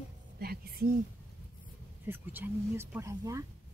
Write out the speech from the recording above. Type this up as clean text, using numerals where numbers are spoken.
¿Verdad que sí? Se escuchan niños por allá.